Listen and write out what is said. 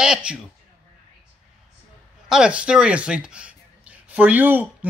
At you. I seriously, for you